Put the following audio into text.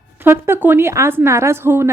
फक्त कोणी आज नाराज होऊ.